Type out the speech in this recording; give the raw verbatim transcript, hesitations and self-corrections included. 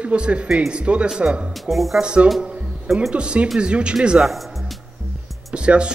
Que você fez toda essa colocação, é muito simples de utilizar. Você